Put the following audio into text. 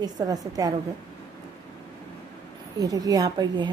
इस तरह से तैयार हो गया। ये देखिए यहाँ पर ये है।